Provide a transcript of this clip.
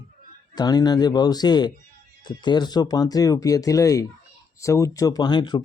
ધાણીના જે ભાવ છે તે 1335 રૂપિયાથી લઈ 1465 રૂપિયા.